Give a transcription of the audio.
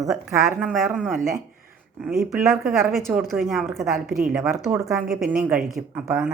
കാരണം വേറൊന്നുമല്ലേ, ഈ പിള്ളേർക്ക് കറി വെച്ച് കൊടുത്തു കഴിഞ്ഞാൽ അവർക്ക് താല്പര്യമില്ല. വറുത്ത് കൊടുക്കാമെങ്കിൽ പിന്നെയും കഴിക്കും. അപ്പോൾ.